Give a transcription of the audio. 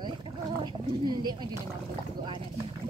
Hindi man jud magduanan.